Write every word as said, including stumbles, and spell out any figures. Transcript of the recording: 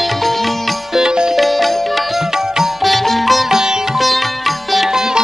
(no speech)